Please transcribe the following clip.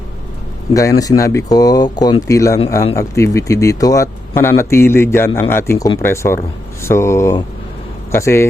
Gaya ng sinabi ko, konti lang ang activity dito at mananatili dyan ang ating compressor. So, kasi